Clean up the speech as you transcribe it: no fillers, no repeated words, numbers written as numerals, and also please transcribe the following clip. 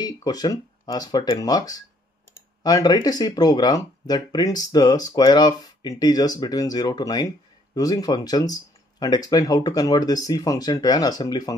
Question asked for 10 marks. And write a C program that prints the square of integers between 0 to 9 using functions and explain how to convert this C function to an assembly.